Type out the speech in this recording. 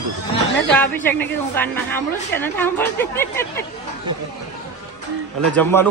મેં તો અભિષેકને કીધું, હું કાનમાં સાંભળું કે નથી સાંભળતી? એટલે જમવાનું.